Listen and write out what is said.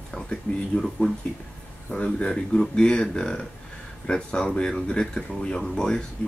Celtic di juru kunci. Lalu dari grup G ada Red Star Belgrade ketemu Young Boys.